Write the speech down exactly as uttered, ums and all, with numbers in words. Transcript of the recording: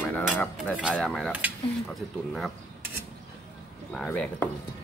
ใหม่แล้วนะครับ ได้ฉายาใหม่แล้วเขาชื่อตุ่นนะครับ หนาแหวกกระตุน